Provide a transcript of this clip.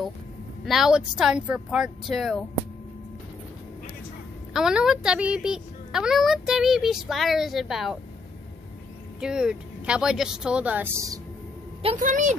Now it's time for part 2. I wonder what WB Splatter is about. Dude, Cowboy just told us. Don't call me a